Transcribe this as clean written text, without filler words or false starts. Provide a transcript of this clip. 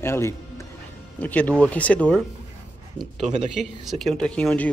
É ali. Aqui é do aquecedor. Estão vendo aqui? Isso aqui é um trequinho onde